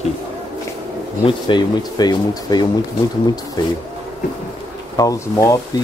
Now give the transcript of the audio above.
Muito feio, muito feio, muito feio, muito, muito, muito feio. Carlos Mop.